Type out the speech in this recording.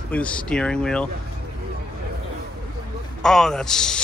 Look at the steering wheel. Oh, that's